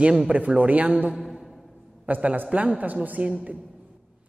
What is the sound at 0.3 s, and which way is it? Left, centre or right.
Speech, right.